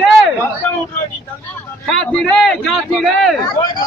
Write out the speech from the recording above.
காத்திடு காத்திடு.